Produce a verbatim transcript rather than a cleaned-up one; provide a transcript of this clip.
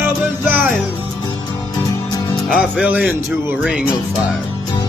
Desire, I fell into a ring of fire.